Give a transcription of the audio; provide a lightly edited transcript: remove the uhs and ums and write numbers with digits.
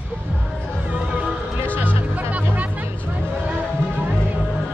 Леша, шаг.